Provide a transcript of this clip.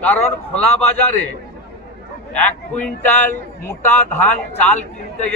কারণ খোলা বাজারে 1 কুইন্টাল মোটা ধান চাল কিনতে।